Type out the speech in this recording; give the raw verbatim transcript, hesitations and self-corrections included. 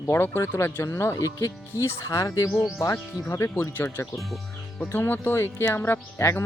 বড় করে তোলার জন্য একে কি সার দেব বা কিভাবে পরিচর্যা করব। প্রথমত একে আমরা এক।